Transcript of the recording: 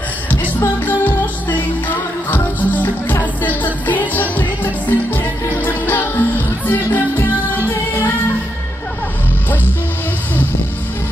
Лишь потому, что игнорю, хочешь украсть этот вечер, ты так себе криминал. У тебя в голове я больше не.